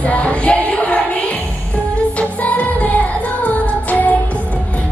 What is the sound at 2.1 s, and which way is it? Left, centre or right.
Music, left.